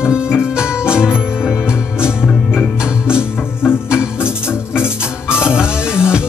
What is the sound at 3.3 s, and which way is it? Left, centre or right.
Music, left.